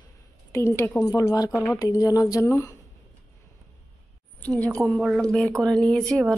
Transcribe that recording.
তিনটে কম্বল বার করব তিনজনের জন্য। এই যে কম্বল বের করে নিয়েছি, এবার।